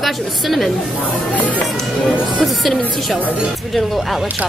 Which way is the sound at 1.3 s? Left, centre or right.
Left.